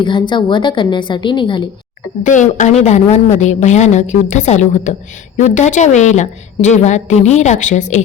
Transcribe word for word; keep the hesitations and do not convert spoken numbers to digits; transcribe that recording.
तिघांचा वध करण्यासाठी निघाले. देव आणि दानवांमध्ये भयानक युद्ध चालू होतं. युद्धाच्या वेळेला जेव्हा तिन्ही राक्षस.